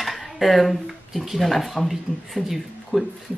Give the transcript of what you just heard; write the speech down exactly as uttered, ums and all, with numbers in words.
Ähm, den Kindern einfach anbieten. Ich finde die cool.